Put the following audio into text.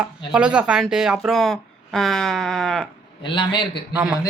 Palazzo pant, அப்புறம் எல்லாமே இருக்கு. நீங்க வந்து.